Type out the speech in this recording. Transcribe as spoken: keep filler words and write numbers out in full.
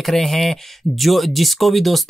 रहे हैं, जो जिसको भी दोस्तों।